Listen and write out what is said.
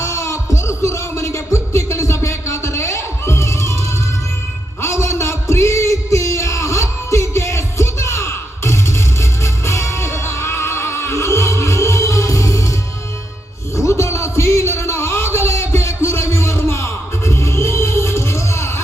ಆ ಪರಶುರಾಮನಿಗೆ ಬುದ್ಧಿ ಕಲಿಸಬೇಕಾದರೆ ಅವನ ಪ್ರೀತಿಯ ಹತ್ತಿಗೆ ಸುಧಳ ಶೀಲರಣ ಆಗಲೇಬೇಕು ರವಿವರ್ಮ.